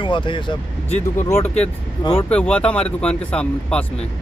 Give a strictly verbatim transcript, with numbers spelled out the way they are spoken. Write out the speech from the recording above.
हुआ था ये सब? जी, रोड के रोड पे हुआ था, हमारी दुकान के सामने पास में।